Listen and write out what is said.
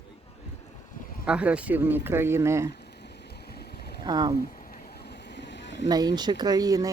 Агресивні країни на інші країни.